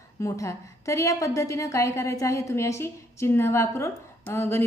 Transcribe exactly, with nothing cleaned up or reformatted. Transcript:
मोठा. तर या पद्धतीनं काय करायचं आहे, तुम्ही अशी चिन्ह वापरून गणित.